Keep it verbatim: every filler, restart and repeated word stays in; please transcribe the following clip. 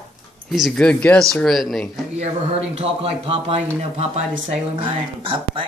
He's a good guesser, isn't he? Have you ever heard him talk like Popeye? You know Popeye the Sailor Man? I'm Popeye.